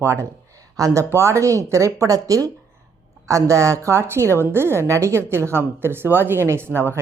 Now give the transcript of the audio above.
பாடல். அந்த பாடலின் திரைப்படத்தில் அந்த காட்சியில் வந்து நடிகர் திலகம் திரு சிவாஜி கணேசன் அவர்கள்.